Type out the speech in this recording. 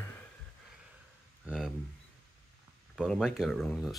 But I might get it wrong. That's